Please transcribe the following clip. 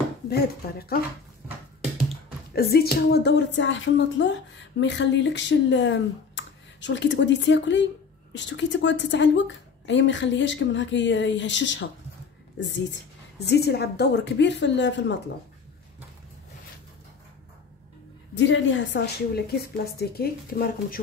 بهذه الطريقة. الزيت شنو هو الدور تاعه في المطلوع؟ ما يخليلكش شغل كي تقعدي تاكلي، شتو كي تقعد تتعلوك اي ما يخليهاش كيما هكا يهششها الزيت. الزيت يلعب دور كبير في المطلوع. ديري عليها sachet ولا كيس بلاستيكي كما راكم تشوفوا.